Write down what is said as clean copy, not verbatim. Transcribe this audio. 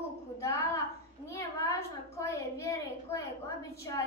Ruku dala, nije važno koje vjere, kojeg običaja.